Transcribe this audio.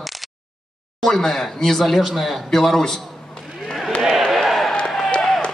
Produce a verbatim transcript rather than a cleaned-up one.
Вольная, незалежная Беларусь.